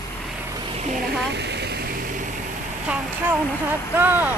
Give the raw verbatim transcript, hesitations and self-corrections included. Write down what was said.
นี่นะคะ ทางเข้านะคะก็